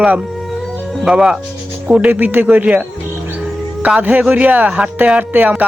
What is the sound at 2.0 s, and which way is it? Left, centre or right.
Speech, right.